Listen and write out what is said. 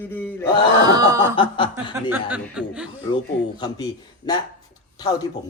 ดีๆเลย เนี่ยหลวงปู่คัมภีร์นะเท่าที่ผม